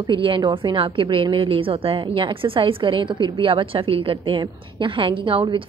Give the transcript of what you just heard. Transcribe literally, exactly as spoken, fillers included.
फिर ये एंडोर्फिन आपके ब्रेन में रिलीज़ होता है। या एक्सरसाइज करें तो फिर भी आप अच्छा फील करते हैं, या hanging out with.